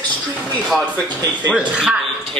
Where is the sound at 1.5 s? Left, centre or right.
Centre.